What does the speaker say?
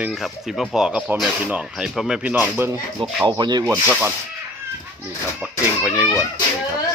หนึ่งครับที่มาพอกับพ่อแม่พี่น้องให้พ่อแม่พี่น้องเบิ้งนกเขาพ่อใหญ่อ้วนซะก่อน นี่ครับบักเก่งพ่อใหญ่อ้วนนี่ครับ